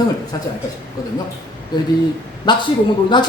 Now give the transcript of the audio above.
되찾지 않을까 싶거든요. 여기 낚시공원도 낚시.